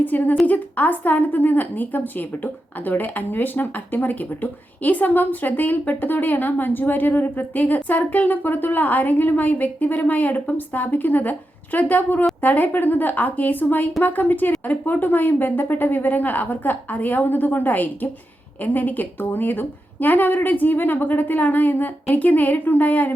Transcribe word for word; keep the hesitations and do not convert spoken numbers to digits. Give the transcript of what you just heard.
വഹിച്ചിരുന്ന ശ്രീജിത്ത് ആ സ്ഥാനത്ത് നിന്ന് നീക്കം ചെയ്യപ്പെട്ടു. അതോടെ അന്വേഷണം അട്ടിമറിക്കപ്പെട്ടു. ഈ സംഭവം ശ്രദ്ധയിൽപ്പെട്ടതോടെയാണ് മഞ്ജു വാര്യർ ഒരു പ്രത്യേക സർക്കിളിന് പുറത്തുള്ള ആരെങ്കിലുമായി വ്യക്തിപരമായി അടുപ്പം സ്ഥാപിക്കുന്നത് ശ്രദ്ധാപൂർവം തടയപ്പെടുന്നത്. ആ കേസുമായി ഹേമ കമ്മിറ്റി റിപ്പോർട്ടുമായും ബന്ധപ്പെട്ട വിവരങ്ങൾ അവർക്ക് അറിയാവുന്നതുകൊണ്ടായിരിക്കും എന്നെനിക്ക് തോന്നിയതും ഞാൻ അവരുടെ ജീവൻ അപകടത്തിലാണ് എന്ന് എനിക്ക് നേരിട്ടുണ്ടായ.